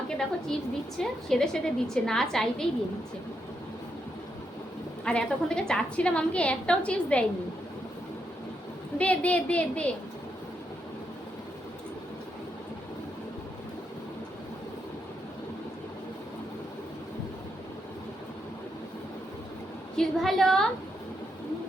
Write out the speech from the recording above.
আমাকে দেখো চিপস দিচ্ছে, সেদে সেদে দিচ্ছে, না চাইতেই দিয়ে দিচ্ছে। আর এতক্ষণ থেকে চাচ্ছিলাম, আমাকে একটাও চিপস দেয়নি। দে দে দে দে। চিপস ভালো।